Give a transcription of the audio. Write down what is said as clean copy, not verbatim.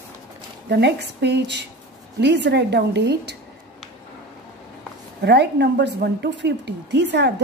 The next page, please write down date. Write numbers 1 to 50. These are the